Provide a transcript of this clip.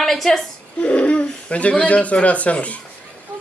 Edeceğiz. Önce Gülcan sonra Asyanur.